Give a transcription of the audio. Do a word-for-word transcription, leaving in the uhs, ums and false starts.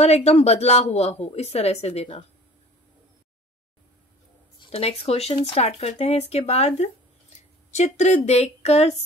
एकदम बदला हुआ हो, इस तरह से देना। तो next question start करते हैं। इसके बाद चित्र देखकर।